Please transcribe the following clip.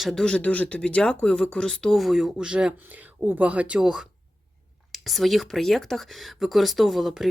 Дуже-дуже тобі дякую. Використовую уже у багатьох своїх проєктах, використовувала при